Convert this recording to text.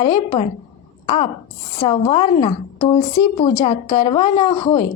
પણ આપ સવારના તુલસી પૂજા કરવાના હોય.